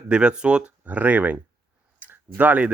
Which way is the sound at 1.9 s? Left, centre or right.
Right.